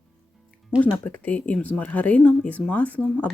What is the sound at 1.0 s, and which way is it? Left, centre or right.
Speech, left.